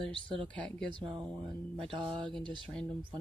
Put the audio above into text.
There's little cat Gizmo and my dog and just random funny.